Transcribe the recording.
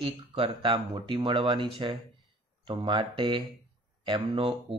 એક કરતાં મોટી મળવાની છે. તો માટે એમનો.